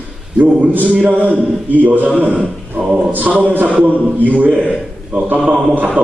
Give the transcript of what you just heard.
요 은수미라는 이 여자는 사노맹 사건 이후에 깜방 한번 갔다.